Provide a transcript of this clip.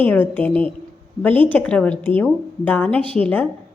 ಹೇಳುತ್ತೇನೆ. ಬಲಿ ಚಕ್ರವರ್ತಿಯು ದಾನಶೀಲ.